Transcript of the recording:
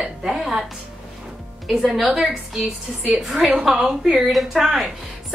That is another excuse to sit for a long period of time.